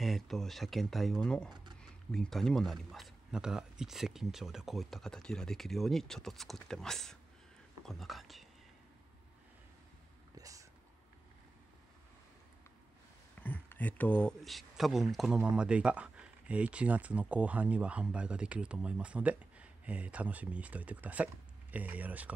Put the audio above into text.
車検対応のウインカーにもなります。だから一石二鳥でこういった形ができるようにちょっと作ってます。こんな感じです。多分このままで1月の後半には販売ができると思いますので、楽しみにしておいてください。よろしく。